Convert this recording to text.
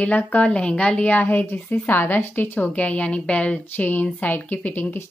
लाख का लहंगा लिया है जिससे सादा स्टिच हो गया, यानी belt, chain, side की फिटिंग की।